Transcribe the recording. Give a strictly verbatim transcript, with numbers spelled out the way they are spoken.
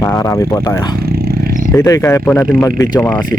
Makarami po tayo. Later, kaya po natin mag-video, mga kasipag.